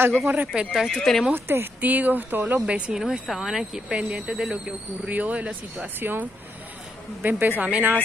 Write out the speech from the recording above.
Algo con respecto a esto, tenemos testigos, todos los vecinos estaban aquí pendientes de lo que ocurrió, de la situación. Empezó a amenazar.